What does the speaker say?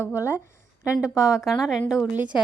போல் 2 பாவக்காய்னா 2 உள்ளி.